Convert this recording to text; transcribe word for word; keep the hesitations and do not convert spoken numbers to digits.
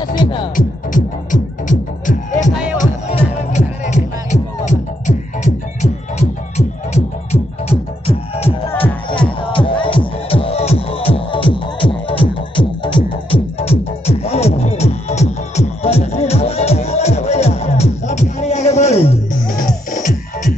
सीधा लाइन लगा लगा भैया, सब गाड़ी आगे बढ़ी।